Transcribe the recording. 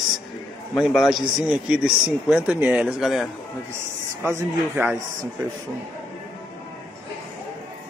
Uma embalagenzinha aqui de 50 ml, galera. Quase R$1.000 um perfume.